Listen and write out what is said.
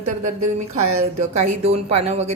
तर जर तुम्ही काही दोन पानं वगैरे.